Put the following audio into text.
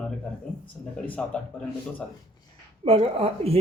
कार्यक्रम संध्याकाळी 7-8पर्यंत तो चालेल. बरं, हे.